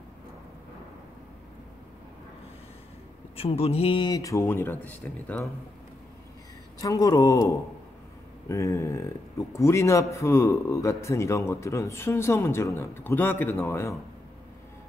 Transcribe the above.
충분히 좋은이라는 뜻이 됩니다. 참고로 good enough 같은 이런 것들은 순서 문제로 나옵니다. 고등학교도 나와요.